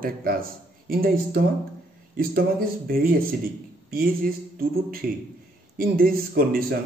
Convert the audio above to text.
Protect us. In the stomach, stomach is very acidic, pH is 2 to 3. In this condition,